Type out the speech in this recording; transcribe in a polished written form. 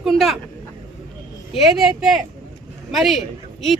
ఏదైతే మరి ఈ